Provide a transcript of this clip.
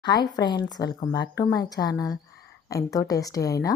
Hi friends, welcome back to my channel. ఎంతో tasty అయిన